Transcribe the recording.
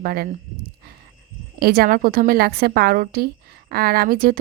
পারেন। এই যে আমার প্রথমে লাগছে পাউরুটি, আর আমি যেহেতু